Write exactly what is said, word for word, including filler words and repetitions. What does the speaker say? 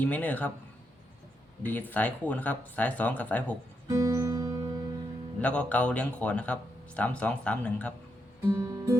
Minor ครับ ดีดสายคู่นะครับ สาย สอง กับสาย หก แล้วก็เกาเลี้ยงคอร์ดนะครับ สาม สอง สาม หนึ่ง ครับ